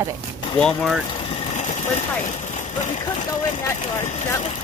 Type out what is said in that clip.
Walmart. Was hype. But we could go in that door. That looks